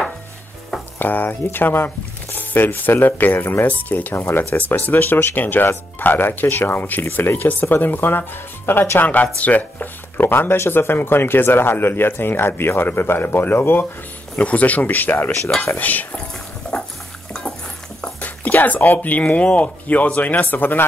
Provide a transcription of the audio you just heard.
و یکم هم فلفل قرمز که یکم حالت spicy داشته باشه که اینجا از پرکش یا همون chili flake استفاده می‌کنم. فقط چند قطره روغن بهش اضافه می‌کنیم که یه ذره حلالیت این ادویه ها رو ببره بالا و نفوذشون بیشتر بشه داخلش. دیگه از آب لیمو و پیاز و اینا استفاده.